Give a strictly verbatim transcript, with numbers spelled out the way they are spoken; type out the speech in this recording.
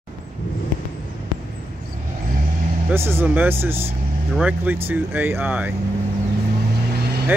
This is a message directly to A I.